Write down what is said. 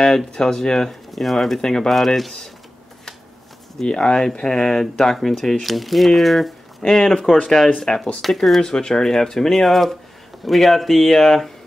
Tells you, you know, everything about it. The iPad documentation here, and of course, guys, Apple stickers, which I already have too many of. We got the